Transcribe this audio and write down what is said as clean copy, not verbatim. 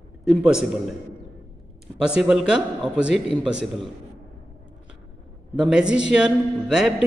Impossible है। Possible का opposite impossible. The magician waved.